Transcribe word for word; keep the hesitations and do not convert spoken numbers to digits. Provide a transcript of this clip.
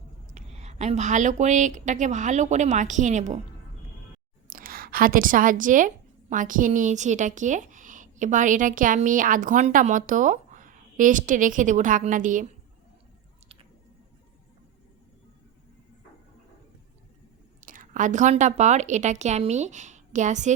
আমি ভালো করে এটাকে ভালো করে মাখিয়ে নেব। হাতের সাহায্যে মাখিয়ে নিয়েছি এটাকে। এবার এটাকে আমি আধ ঘন্টা মতো রেস্টে রেখে দেবো ঢাকনা দিয়ে। আধ ঘন্টা পর এটাকে আমি গ্যাসে।